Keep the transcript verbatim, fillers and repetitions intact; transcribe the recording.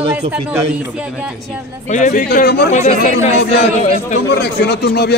Esta noticia, ya, ya hablaste. Oye, Víctor, ¿cómo reaccionó tu novia? ¿Cómo reaccionó tu novia?